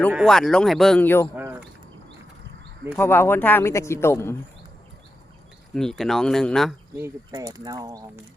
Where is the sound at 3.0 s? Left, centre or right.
Centre.